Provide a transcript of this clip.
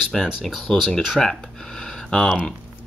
Expense in closing the trap.